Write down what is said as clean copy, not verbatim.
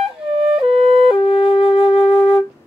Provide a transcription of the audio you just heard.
(no speech)